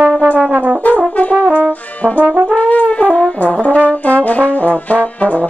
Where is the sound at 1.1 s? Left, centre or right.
Left.